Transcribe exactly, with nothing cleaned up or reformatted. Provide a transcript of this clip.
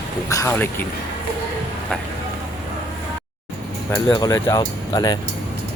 หุงข้าวอะไรกิน ไป ไปเลือกเอาเลยจะเอาอะไร